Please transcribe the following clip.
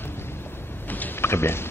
Très bien.